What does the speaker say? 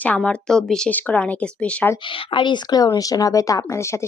আমার তো বিশেষ করে অনেক স্পেশাল। আর স্কুলে অনুষ্ঠান হবে, তা আপনাদের সাথে।